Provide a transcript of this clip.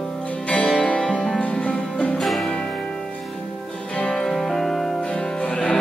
But